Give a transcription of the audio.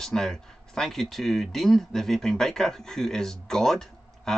Now, thank you to Dean, the Vaping Biker, who is God.